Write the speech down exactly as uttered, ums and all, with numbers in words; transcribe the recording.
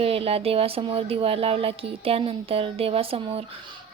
वेळेला देवासमोर दिवा लावला की त्यानंतर देवासमोर.